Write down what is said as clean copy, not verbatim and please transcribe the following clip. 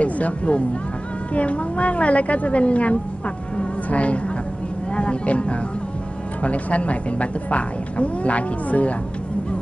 เป็นเสื้อคลุมครับ เกมมาก ๆ เลย แล้วก็จะเป็นงานปัก ใช่ครับ น่ารัก นี่เป็นคอลเลกชันใหม่เป็น butterfly ครับลายผีเสื้อ